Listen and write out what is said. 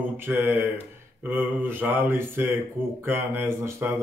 Žali se, kuka, ne zna šta da